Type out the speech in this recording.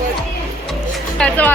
त्याचं.